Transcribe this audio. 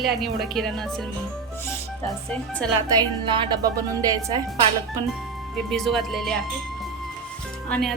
आणि एवढा किराणा असेल म्हणून. तर असे चला, आता ह्यांना डबा बनवून द्यायचा आहे. पालक पण भिजू घातलेले आहे आणि.